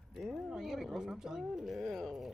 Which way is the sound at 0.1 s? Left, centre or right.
Centre.